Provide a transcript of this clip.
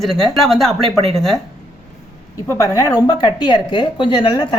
நல்லா வந்து அப்ளை பண்ணிவிடுங்க. இப்போ பாருங்கள், ரொம்ப கட்டியாக இருக்குது. கொஞ்சம் நல்லா.